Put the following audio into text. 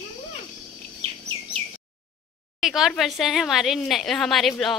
एक और पर्सन है हमारे ब्लॉग।